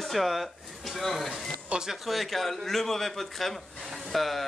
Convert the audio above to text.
On s'est retrouvé avec le mauvais pot de crème.